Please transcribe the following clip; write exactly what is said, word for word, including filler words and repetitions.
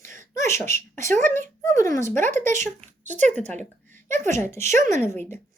Ну а що ж, а сьогодні ми будемо збирати дещо з цих деталек. Як вважаєте, що в мене вийде?